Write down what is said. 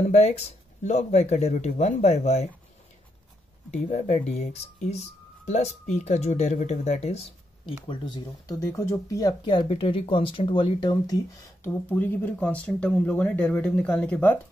1 by x, log y का derivative 1 by y, dy by dx is plus p का जो derivative that is equal to 0। तो देखो जो p आपकी आर्बिट्रेरी कांस्टेंट वाली टर्म थी तो वो पूरी की पूरी कांस्टेंट टर्म हम लोगों ने डेरिवेटिव निकालने के बाद।